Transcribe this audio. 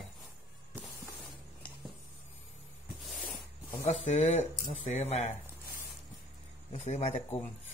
ผมก็ซื้อหนังสือมาจากกลุ่ม